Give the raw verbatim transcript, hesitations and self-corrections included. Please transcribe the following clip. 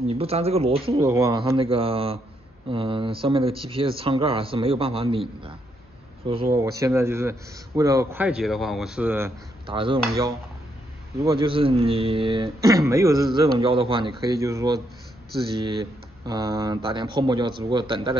你不粘这个螺柱的话，它那个嗯上面的 G P S 舱盖是没有办法拧的。所以说我现在就是为了快捷的话，我是打热熔胶。如果就是你没有热热熔胶的话，你可以就是说自己嗯、呃、打点泡沫胶，只不过等待的。